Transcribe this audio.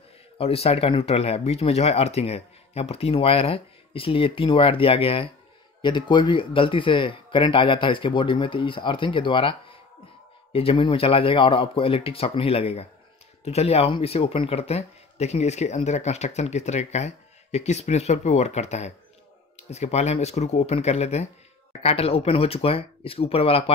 और इस साइड का न्यूट्रल है, बीच में जो है अर्थिंग है। यहाँ पर 3 वायर है, इसलिए 3 वायर दिया गया है। यदि कोई भी गलती से करंट आ जाता है इसके बॉडी में तो इस अर्थिंग के द्वारा ये ज़मीन में चला जाएगा और आपको इलेक्ट्रिक शॉक नहीं लगेगा। तो चलिए अब हम इसे ओपन करते हैं, देखेंगे इसके अंदर का कंस्ट्रक्शन किस तरह का है, ये किस प्रिंसिपल पे वर्क करता है। इसके पहले हम स्क्रू को ओपन कर लेते हैं। कैटल ओपन हो चुका है। इसके ऊपर वाला पार्ट।